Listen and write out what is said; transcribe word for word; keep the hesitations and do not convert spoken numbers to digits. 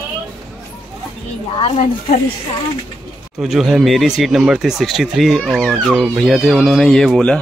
अरे यार मैं परेशान। तो जो है मेरी सीट नंबर थी सिक्सटी थ्री और जो भैया थे उन्होंने ये बोला।